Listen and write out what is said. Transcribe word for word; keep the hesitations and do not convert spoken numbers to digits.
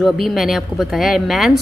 जो अभी मैंने आपको बताया है, मैन।